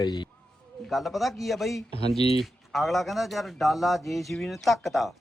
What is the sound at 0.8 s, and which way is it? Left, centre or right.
Speech, centre.